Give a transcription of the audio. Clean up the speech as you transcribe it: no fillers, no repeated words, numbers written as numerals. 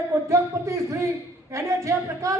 ઉદ્યોગપતિ શ્રી, એને જે પ્રકાર